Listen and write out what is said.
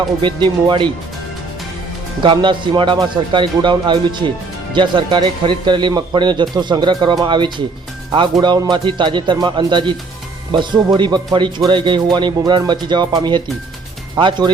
ઉમેદની મુવાડી ગામના સીમાડામાં સરકારી ગોડાઉન આવેલું છે, જ્યાં સરકારે ખરીદ કરેલી મગફળીનો જથ્થો સંગ્રહ કરવામાં આવે છે. આ ગોડાઉનમાંથી તાજેતરમાં અંદાજિત 200 બોરી મગફળી ચોરાઈ ગઈ હોવાની બુમરાણ મચી જવા પામી હતી. આ ચોરી.